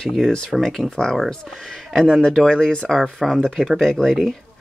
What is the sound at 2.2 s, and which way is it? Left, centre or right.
Speech, centre.